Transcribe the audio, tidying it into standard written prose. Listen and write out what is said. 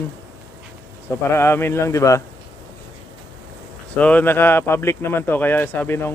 So para amin lang, di ba? So naka-public naman to, kaya sabi nung